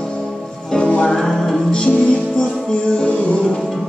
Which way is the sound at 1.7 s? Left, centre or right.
Left.